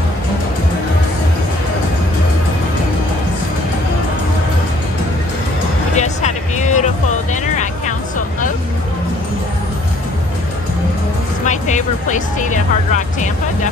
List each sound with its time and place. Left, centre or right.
5.9 s music: left
11.4 s music: left